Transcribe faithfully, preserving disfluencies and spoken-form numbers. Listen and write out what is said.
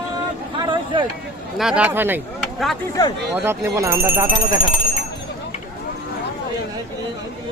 না, দাঁত হয় নাই। অদাঁত নেবো না আমরা, দাঁত আলো দেখা।